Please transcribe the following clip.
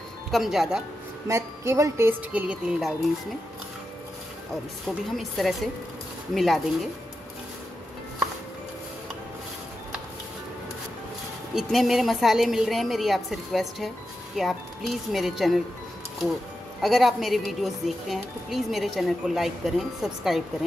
कम ज़्यादा। मैं केवल टेस्ट के लिए तेल डाल रही हूँ इसमें। और इसको भी हम इस तरह से मिला देंगे। इतने मेरे मसाले मिल रहे हैं। मेरी आपसे रिक्वेस्ट है कि आप प्लीज़ मेरे चैनल को, अगर आप मेरे वीडियोस देखते हैं तो प्लीज़ मेरे चैनल को लाइक करें, सब्सक्राइब करें।